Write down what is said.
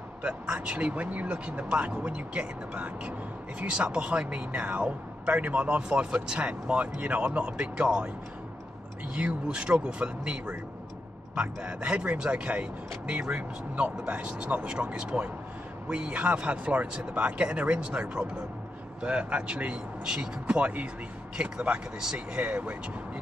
But actually, when you look in the back, or when you get in the back, if you sat behind me now, bearing in mind I'm 5'10", you know, I'm not a big guy, you will struggle for knee room back there. The headroom's okay, knee room's not the best, it's not the strongest point. We have had Florence in the back, getting her in's no problem, but actually she can quite easily kick the back of this seat here, which you